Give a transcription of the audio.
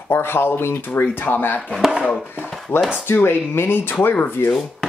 Our Halloween 3 Tom Atkins. So let's do a mini toy review.